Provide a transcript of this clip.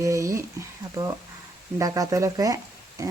അപ്പോൾ ഉണ്ടാക്കാത്തവരൊക്കെ.